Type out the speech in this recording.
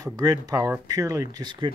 Of grid power, purely just grid.